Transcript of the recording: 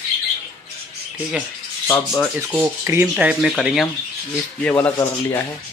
ठीक है। तो अब इसको क्रीम टाइप में करेंगे हम, ये वाला कलर लिया है।